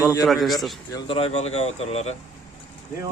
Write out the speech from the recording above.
Balık tur arkadaşlar. Yıldıray Balık Avı Turları.